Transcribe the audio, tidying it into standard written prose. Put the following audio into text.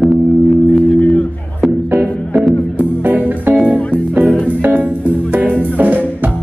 (no speech)